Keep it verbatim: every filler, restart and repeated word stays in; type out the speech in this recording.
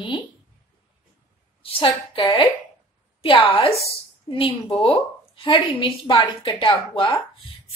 शक्कर, प्याज, नींबू, हरी मिर्च बारीक कटा हुआ।